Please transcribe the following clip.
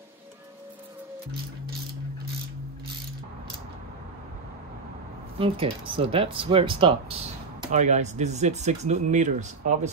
Okay, so that's where it stops. Alright guys, this is it, 6 Newton meters. Obviously.